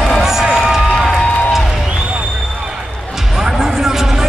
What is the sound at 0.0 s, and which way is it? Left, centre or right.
Music, centre.